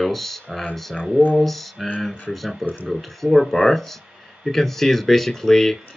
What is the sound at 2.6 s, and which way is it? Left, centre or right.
Speech, left.